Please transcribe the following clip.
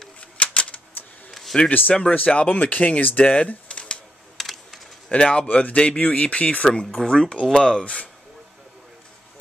The new Decemberist album, The King is Dead. An album, the debut EP from Group Love.